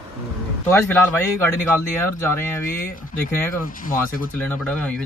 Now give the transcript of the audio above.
तो आज फिलहाल भाई गाड़ी निकाल दी है और जा रहे हैं अभी, देख रहे हैं वहाँ से कुछ लेना पड़ेगा, वहीं पे।